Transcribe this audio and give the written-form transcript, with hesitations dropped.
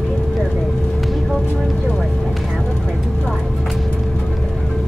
Service. We hope you enjoy and have a pleasant flight.